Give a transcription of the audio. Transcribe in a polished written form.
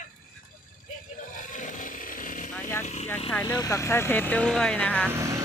อยากถ่ายรูปกับสร้อยเพชรด้วยนะคะ